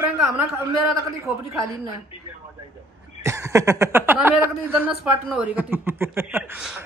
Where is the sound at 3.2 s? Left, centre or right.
Centre.